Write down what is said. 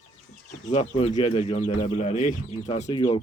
Uzaq bölgəyə də göndərə bilərik. İntihası yol.